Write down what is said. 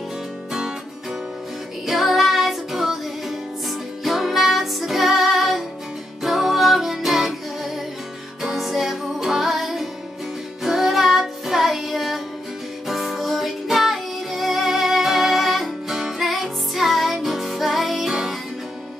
Your lies are bullets, your mouth's a gun. No war in anger was ever won. Put out the fire before igniting. Next time you're fighting.